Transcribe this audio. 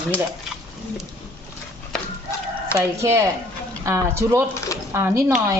นี่แหละ ใส่แค่ ชูรสนิดหน่อย